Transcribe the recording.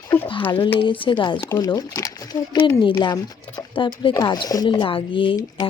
খুব ভালো লেগেছে গাছগুলো, তারপরে নিলাম। তারপরে গাছগুলো লাগিয়ে।